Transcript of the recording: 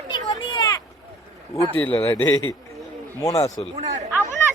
ஊட்டி இல்லடா டேய், மூணார் சொல்லு.